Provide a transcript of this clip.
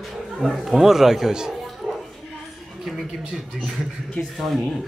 བུ་མོ་ར་ཁྱོད་ཅི། ཁྱིམ་མི་ཁྱིམ་ཕྱིར་འགྲིག་ཁྱེད་ཚང་ནི།